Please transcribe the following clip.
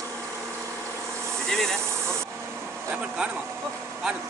විජේවීර දැන් කාටම කාටම.